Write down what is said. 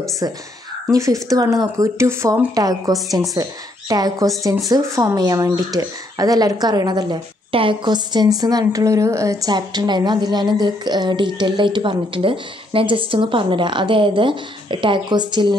ഇനി fifth one നോക്കൂ, to form tag questions. Tag questions form ചെയ്യാൻ വേണ്ടിയിട്ട്, അതെല്ലാവർക്കും അറിയണതല്ലേ. ടാഗ് ക്വസ്റ്റ്യൻസ് എന്ന് പറഞ്ഞിട്ടുള്ളൊരു ചാപ്റ്റർ ഉണ്ടായിരുന്നു. അതിൽ ഞാനിത് ഡീറ്റെയിൽഡായിട്ട് പറഞ്ഞിട്ടുണ്ട്. ഞാൻ ജസ്റ്റ് ഒന്ന് പറഞ്ഞുതരാം. അതായത് ടാഗ് ക്വസ്റ്റ്യനിൽ.